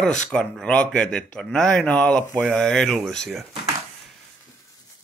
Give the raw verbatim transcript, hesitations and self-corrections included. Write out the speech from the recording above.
Arskan raketit on näin halpoja ja edullisia.